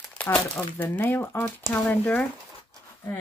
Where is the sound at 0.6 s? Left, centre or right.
Left.